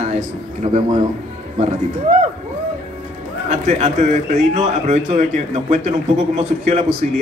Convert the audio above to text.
Nada, eso, que nos vemos más ratito. Antes de despedirnos, aprovecho de que nos cuenten un poco cómo surgió la posibilidad.